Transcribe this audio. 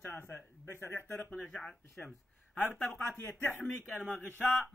البشر يحترق من اشعه الشمس. هاي الطبقات هي تحمي كأنما غشاء.